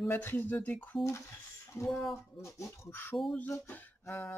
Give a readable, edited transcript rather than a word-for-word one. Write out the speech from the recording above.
Une matrice de découpe, soit autre chose.